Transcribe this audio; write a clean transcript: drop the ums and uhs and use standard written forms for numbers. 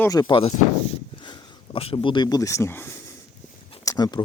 Продовжує падати. А ще буде і буде сніг. Ми